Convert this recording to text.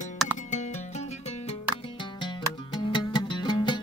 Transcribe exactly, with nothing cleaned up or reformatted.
(no speech)